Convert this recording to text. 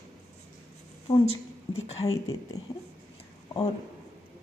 पुंज दिखाई देते हैं और।